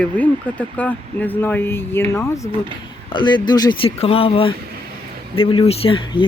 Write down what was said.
Деревинка така, не знаю її назву, але дуже цікава. Дивлюся.